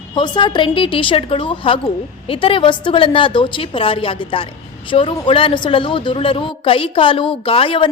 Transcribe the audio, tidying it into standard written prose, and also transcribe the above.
ಹೊಸ trendy T ಶರ್ಟ್ಗಳು ಹಾಗೂ ಇತರೆ ವಸ್ತುಗಳನ್ನ ದೋಚಿ ಪರಾರಿಯಾಗಿದ್ದಾರೆ. ಶೋರೂಮ್ ಒಳ ನುಸುಳಲು ದುರುಳರು ಕೈಕಾಲು ಗಾಯವನ್ನ.